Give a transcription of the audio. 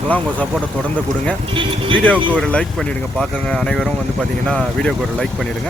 உங்கள் சப்போர்ட்டை தொடர்ந்து கொடுங்க. வீடியோவுக்கு ஒரு லைக் பண்ணிவிடுங்க. பார்க்குறவங்க அனைவரும் வந்து பார்த்தீங்கன்னா வீடியோவுக்கு ஒரு லைக் பண்ணிவிடுங்க.